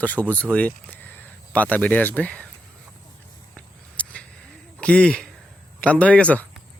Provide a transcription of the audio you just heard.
সবুজ হয়ে পাতা বেড়ে আসবে। কি ক্লান্ত হয়ে গেছো?